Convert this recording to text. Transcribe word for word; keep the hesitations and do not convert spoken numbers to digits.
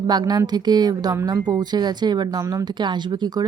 বাগনান থেকে দমদম পৌঁছে গেছে, এবার দমদম থেকে আসবে কি করে?